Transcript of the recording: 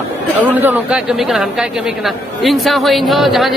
ᱩᱱᱤ ᱫᱚ ᱱᱚᱝᱠᱟᱭ ᱠᱟᱹᱢᱤ ᱠᱟᱱᱟ, ᱦᱟᱱᱠᱟᱭ ᱠᱟᱹᱢᱤ ᱠᱟᱱᱟ᱾ ᱤᱧ ᱥᱟᱶ ᱦᱚᱸ, ᱤᱧ ᱦᱚᱸ ᱡᱟᱦᱟᱸ